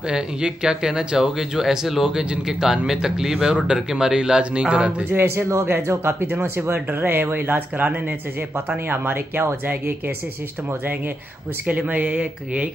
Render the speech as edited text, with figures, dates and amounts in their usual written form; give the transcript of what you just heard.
ये क्या कहना चाहोगे जो ऐसे लोग हैं जिनके कान में तकलीफ है और डर के मारे इलाज नहीं कराते? जो ऐसे लोग हैं जो काफ़ी दिनों से वह डर रहे हैं, वो इलाज कराने नहीं चाहिए, पता नहीं हमारे क्या हो जाएगी, कैसे सिस्टम हो जाएंगे। उसके लिए मैं यही।